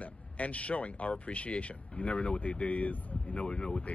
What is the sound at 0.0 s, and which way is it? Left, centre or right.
Speech, left.